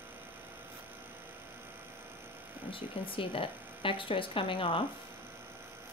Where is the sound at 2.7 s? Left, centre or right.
Left.